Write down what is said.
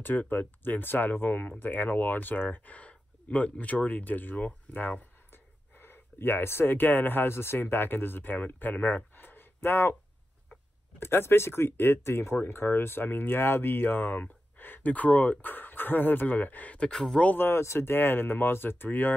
To it, but the inside of them, the analogs are majority digital. Now, yeah, again, it has the same back end as the Panamera. Now, that's basically it, the important cars. I mean, yeah, the Corolla sedan and the Mazda 3 are